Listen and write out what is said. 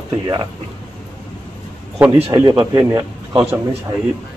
ติอะ คนที่ใช้เรือประเภทเนี้ยเขาจะไม่ใช้